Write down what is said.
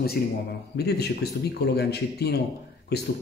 Si rimuovono. Vedete, c'è questo piccolo gancettino, questo.